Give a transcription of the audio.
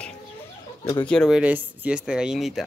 Lo que quiero ver es si esta gallinita.